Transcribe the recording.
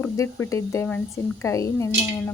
ಹುರಿದಿಟ್ಬಿಟ್ಟಿದ್ದೆ ಮೆಣಸಿನ್ಕಾಯಿ ನಿನ್ನೆ. ಏನೋ.